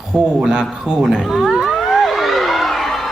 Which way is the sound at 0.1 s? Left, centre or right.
Right.